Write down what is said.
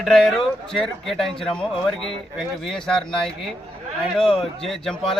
Driver chair కేటాయించినాము. ఎవరికి? VSR Nayaki and Jampala.